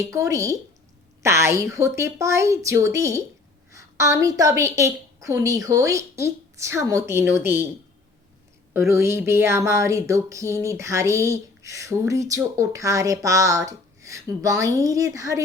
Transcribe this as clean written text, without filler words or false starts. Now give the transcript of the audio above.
করি তাই হতে পাই যদি, আমি তবে এক্ষুনি হই ইচ্ছামতী নদী। রইবে আমার দক্ষিণ ধারে সূর্য ওঠার পার, বাঁয়ের ধারে।